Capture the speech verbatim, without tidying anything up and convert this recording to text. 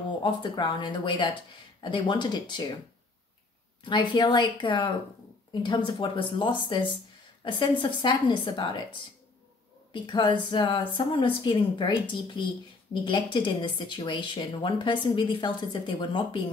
Off the ground in the way that they wanted it to. I feel like uh, in terms of what was lost, there's a sense of sadness about it, because uh, someone was feeling very deeply neglected in this situation. One person really felt as if they were not being